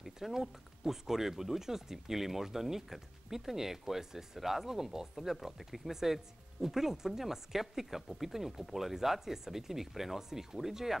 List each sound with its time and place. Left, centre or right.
0.0 s speech: centre